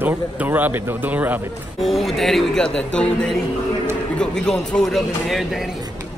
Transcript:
Don't rob it though. Don't rob it. Oh, daddy, we got that dough, daddy. We gonna throw it up in the air, daddy.